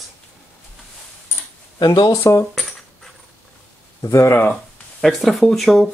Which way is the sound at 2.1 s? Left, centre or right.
Left.